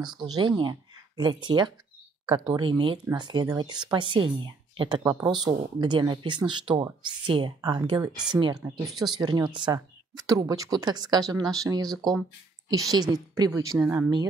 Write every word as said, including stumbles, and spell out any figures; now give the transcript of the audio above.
Служение для тех, которые имеют наследовать спасение. Это к вопросу, где написано, что все ангелы смертны. То есть все свернется в трубочку, так скажем, нашим языком, исчезнет привычный нам мир.